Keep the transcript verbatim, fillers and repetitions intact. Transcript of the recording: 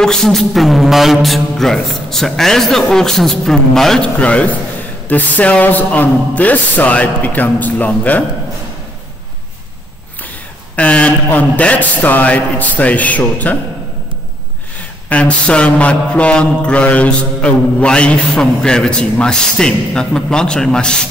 Auxins promote growth. So as the auxins promote growth, the cells on this side becomes longer, and on that side it stays shorter. And so my plant grows away from gravity. My stem, not my plant, sorry, my